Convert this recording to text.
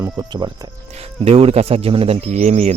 సమకూర్చబడతాయి. దేవుడికి అసాధ్యమైనదంటే ఏమీ.